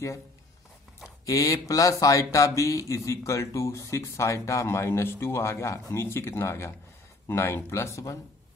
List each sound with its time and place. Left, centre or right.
1.2 s speech: left